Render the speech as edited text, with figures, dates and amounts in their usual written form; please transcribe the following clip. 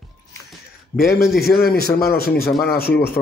Bien, bendiciones mis hermanos y mis hermanas, soy vuestro